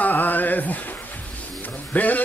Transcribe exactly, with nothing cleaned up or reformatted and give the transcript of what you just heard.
Been